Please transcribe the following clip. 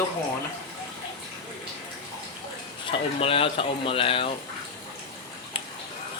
ยกห่อนะ ชะอมมาแล้วชะอมมาแล้ว